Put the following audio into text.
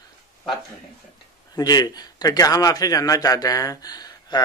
पात्र हैं। जी, तो क्या हम आपसे जानना चाहते हैं।